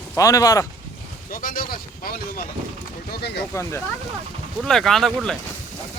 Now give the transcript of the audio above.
11:45. Token देऊ का पाहुणे तुम्हाला? टोकन घ्या. टोकन द्या. कुठला आहे कांदा, कुठला आहे?